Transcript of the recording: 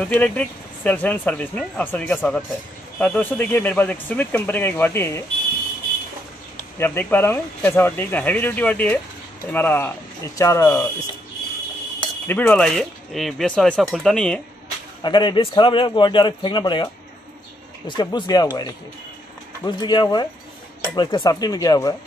Jyoti electric sales and service में आप सभी का स्वागत है। दोस्तों देखिए, मेरे पास एक सुमित कंपनी का एक वाटी है। ये आप देख पा रहे होंगे कैसा वाटी, एकदम हैवी ड्यूटी वाटी है। ये हमारा ये चार रिपीट वाला है, ये बेस वाला ऐसा खुलता नहीं है। अगर ये बेस खराब हो जाए तो वाटी डायरेक्ट फेंकना पड़ेगा। इसका बुश गया हुआ है, देखिए बुश भी गया हुआ है और प्लस इसका साफ्टी में गया हुआ है।